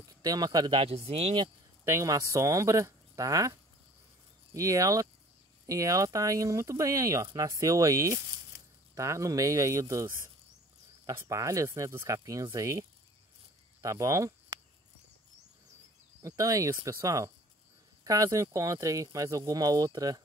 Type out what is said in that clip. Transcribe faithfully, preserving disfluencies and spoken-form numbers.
Tem uma claridadezinha, tem uma sombra, tá? E ela, e ela tá indo muito bem aí, ó. Nasceu aí, tá? No meio aí dos, das palhas, né? Dos capins aí, tá bom? Então é isso, pessoal. Caso eu encontre aí mais alguma outra